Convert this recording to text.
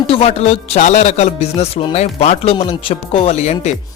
వాటిలో చాలా రకాల బిజినెస్లు ఉన్నాయి. వాటిలో మనం చెప్పుకోవాలి అంటే